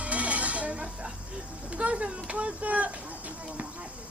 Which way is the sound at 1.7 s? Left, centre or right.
Right.